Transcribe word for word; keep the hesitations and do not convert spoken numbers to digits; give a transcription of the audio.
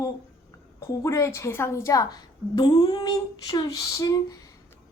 고구려의 재상이자 농민 출신.